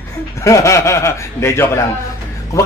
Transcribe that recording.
Hindi, joke lang. Kung